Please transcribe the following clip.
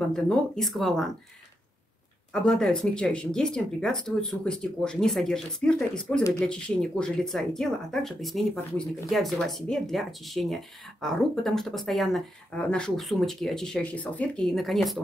Пантенол и сквалан. Обладают смягчающим действием, препятствуют сухости кожи, не содержат спирта, использовать для очищения кожи лица и тела, а также при смене подгузника. Я взяла себе для очищения рук, потому что постоянно ношу в сумочке очищающие салфетки, и наконец-то